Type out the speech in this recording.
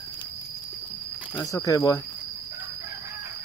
That's okay, boy.